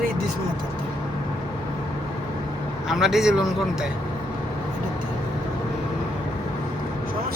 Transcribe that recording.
আমরা diesel loan কোনতে?